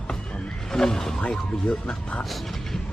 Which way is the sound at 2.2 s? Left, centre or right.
Centre.